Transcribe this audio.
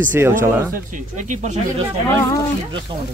Sale چلان۔ 80% discount, 90% discount.